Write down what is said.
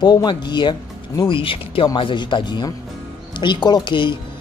Uma guia no uísque, que é o mais agitadinho, e coloquei.